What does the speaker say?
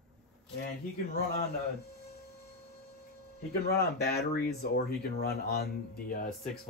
And he can run on batteries, or he can run on the 6